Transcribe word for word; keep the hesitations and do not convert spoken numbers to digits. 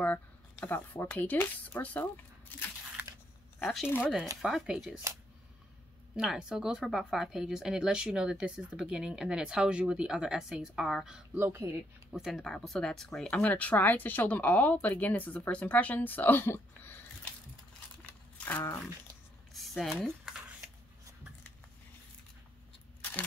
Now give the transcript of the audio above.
About four pages or so. Actually, more than it, five pages. Nice. So it goes for about five pages, and it lets you know that this is the beginning, and then it tells you where the other essays are located within the Bible. So that's great. I'm gonna try to show them all, but again, this is a first impression, so um, sin.